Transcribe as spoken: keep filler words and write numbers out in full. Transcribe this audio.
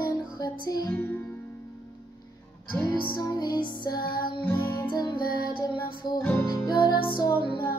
Människa till. Du som visar mig den världen man får göra som man.